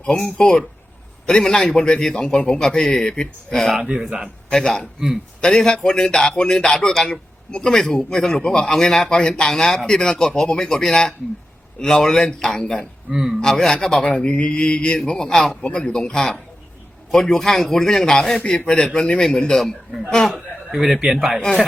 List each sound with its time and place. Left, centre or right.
0.1 s a man's voice: centre
3.5 s a man's voice: centre
3.8 s speech: centre
4.5 s a man's voice: centre
13.1 s a man's voice: centre
13.4 s a man's voice: centre
15.6 s a man's voice: left
19.5 s a man's voice: centre
20.7 s speech: centre